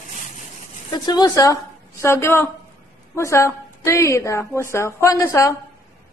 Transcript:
这次握手，手给我，握手。对的，握手，换个手。